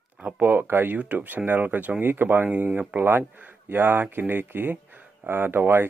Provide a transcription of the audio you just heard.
Hapoh ka YouTube channel ka jong ngi kaba ngi pyllait ïa kine ki dawai.